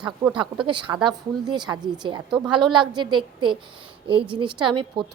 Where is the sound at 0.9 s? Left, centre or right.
Centre.